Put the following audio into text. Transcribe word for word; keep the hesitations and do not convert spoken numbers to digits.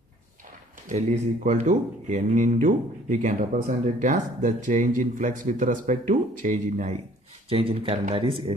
L is equal to N into, we can represent it as the change in flux with respect to change in I, change in current, that is.